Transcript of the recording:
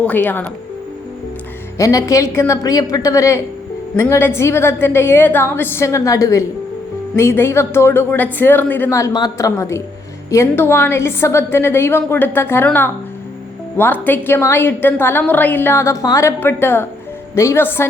പോവുകയാണ്. എന്നെ കേൾക്കുന്ന പ്രിയപ്പെട്ടവരെ, നിങ്ങളുടെ ജീവിതത്തിന്റെ ഏതാവശ്യങ്ങൾ നടുവിൽ നീ ദൈവത്തോടുകൂടെ ചേർന്നിരുന്നാൽ മാത്രം മതി. എന്തുവാണ് എലിസബത്തിന് ദൈവം കൊടുത്ത കരുണ? വാർദ്ധക്യമായിട്ടും തലമുറയില്ലാതെ ഭാരപ്പെട്ട് ദൈവസ